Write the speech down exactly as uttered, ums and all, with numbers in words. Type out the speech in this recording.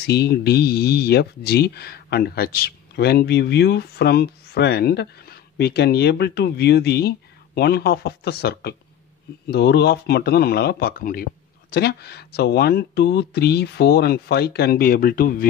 C, D, E, F, G and H. When we view from front, we can able to view the one half of the circle. இந்த ஒரு half மட்டும்தான் நம்மளால் பார்க்க முடியும், சரியா? So one, two, three, four and five can be able to view.